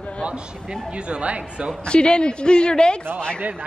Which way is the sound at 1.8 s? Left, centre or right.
Left.